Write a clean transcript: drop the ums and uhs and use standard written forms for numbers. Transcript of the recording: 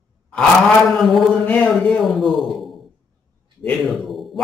ಆಹಾರನ ನೋಡಿದ್ರೆ ಅವರಿಗೆ ಒಂದು ಏನು ಹೇಳೋದು.